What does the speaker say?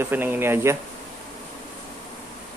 Yang ini aja.